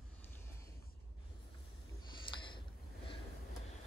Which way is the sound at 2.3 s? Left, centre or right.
Centre.